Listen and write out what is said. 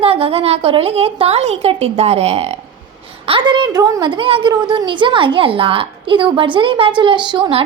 ಗಗನ ಕೊರಳಿಗೆ ತಾಳಿ ಕಟ್ಟಿದ್ದಾರೆ. ಆದರೆ ಡ್ರೋನ್ ಮದುವೆಯಾಗಿರುವುದು ನಿಜವಾಗಿ ಅಲ್ಲ. ಇದು ಭರ್ಜರಿ ಬ್ಯಾಚುಲರ್ ಶೋನ.